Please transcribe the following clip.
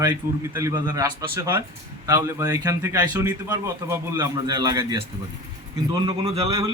রায়পুর, মিতালি বাজারের আশপাশে হয় তাহলে বা এখান থেকে আইসেও নিতে পারবো, অথবা বললে আমরা যা লাগাই দিয়ে আসতে পারি। কিন্তু অন্য কোনো জেলায় হলে।